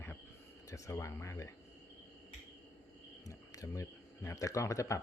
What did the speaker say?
นะครับ จะสว่างมากเลย จะมืดนะครับแต่กล้องเขาจะปรับ